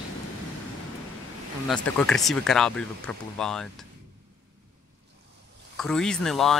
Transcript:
У нас такой красивый корабль проплывает. Круизный лайнер.